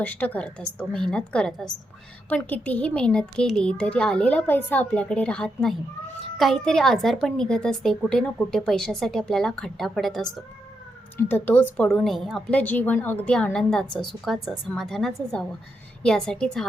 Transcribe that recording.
कष्ट करत असतो, मेहनत करत असतो, पण कितीही मेहनत केली तरी आलेला पैसा आपल्याकडे राहत नाही. काहीतरी आजारपण निघत असते, कुठे ना कुठे पैशासाठी आपल्याला खड्डा पडत असतो. तर तोच पडू नये, आपलं जीवन अगदी आनंदाचं, सुखाचं, समाधानाचं जावं, यासाठीच हा.